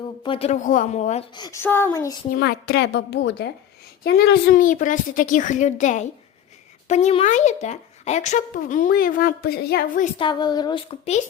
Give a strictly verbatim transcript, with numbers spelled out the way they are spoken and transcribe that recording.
По-другому. От що мені знімати треба буде? Я не розумію просто таких людей. Понімаєте? А якщо б ми вам пис- я, ви ставили русську пісню,